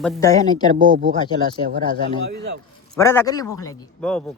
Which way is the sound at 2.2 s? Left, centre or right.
Right.